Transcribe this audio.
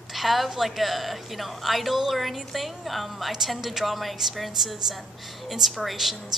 Have like a, idol or anything. I tend to draw my experiences and inspirations.